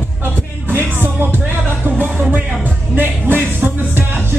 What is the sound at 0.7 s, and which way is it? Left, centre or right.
Music, right.